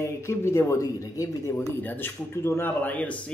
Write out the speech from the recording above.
Che vi devo dire? Che vi devo dire? Avete sfottuto Napoli ieri.